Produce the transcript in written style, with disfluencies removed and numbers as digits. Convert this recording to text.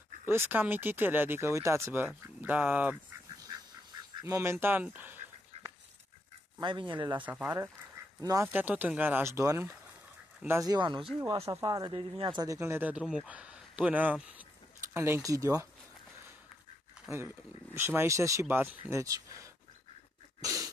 Îs cam mititele, adică uitați-vă, dar momentan mai bine le las afară. Noaptea tot în garaj dorm, dar ziua nu, ziua afară de dimineața de când le dă drumul până le închid eu. Și mai se și bat, deci.